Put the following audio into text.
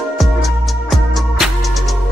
(no speech)